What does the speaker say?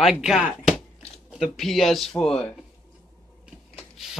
I got the PS4.